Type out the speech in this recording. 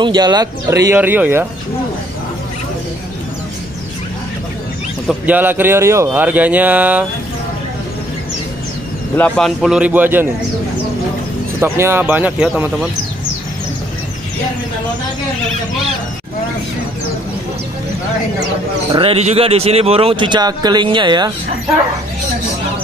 Jalak Rio Rio ya. Untuk jalak Rio Rio harganya 80.000 aja nih. Stoknya banyak ya teman-teman. Ready juga di sini burung cucak kelingnya ya.